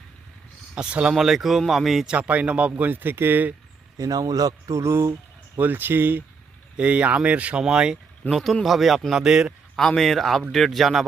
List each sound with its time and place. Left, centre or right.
0.8 s speech: centre
2.1 s speech: centre
3.9 s speech: right
4.8 s speech: right
5.5 s speech: right
6.7 s speech: centre
8.3 s speech: centre
9.7 s speech: centre